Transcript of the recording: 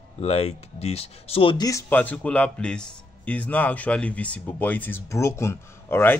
like this. So this particular place is not actually visible, but it is broken.